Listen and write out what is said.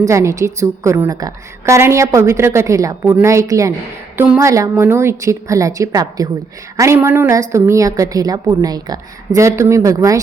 जाण्याची चूक करू नका, कारण या पवित्र कथेला पूर्ण ऐकल्याने तुम्हाला मनोइच्छित फलाची प्राप्ती होईल आणि म्हणूनच तुम्ही या कथेला पूर्ण ऐका. जर तुम्ही भगवान